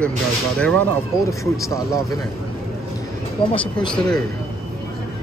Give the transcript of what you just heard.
Guys, like they run out of all the fruits that I love, innit? What am I supposed to do?